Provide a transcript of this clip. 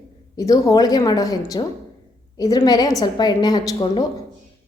ಇದು ಹೋಳಿಗೆ ಮಾಡೋ ಹೆಂಚು. ಇದ್ರ ಮೇಲೆ ಒಂದು ಸ್ವಲ್ಪ ಎಣ್ಣೆ ಹಚ್ಕೊಂಡು.